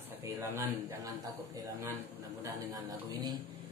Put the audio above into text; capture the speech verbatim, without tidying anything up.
Kehilangan, jangan takut kehilangan. Mudah-mudahan dengan lagu ini.